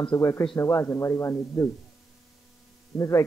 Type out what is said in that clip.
Where Krishna was and what he wanted to do. In this way,